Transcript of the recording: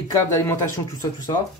Câbles d'alimentation, tout ça, tout ça.